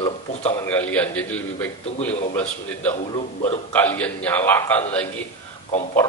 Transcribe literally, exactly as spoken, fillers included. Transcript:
Melepuh tangan kalian. Jadi lebih baik tunggu lima belas menit dahulu baru kalian nyalakan lagi kompor.